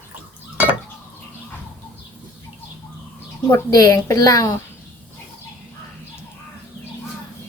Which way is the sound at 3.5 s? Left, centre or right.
Left.